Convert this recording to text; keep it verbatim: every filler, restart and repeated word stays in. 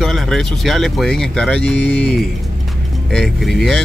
Todas las redes sociales pueden estar allí escribiendo.